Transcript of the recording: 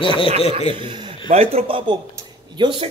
Maestro Papo, yo sé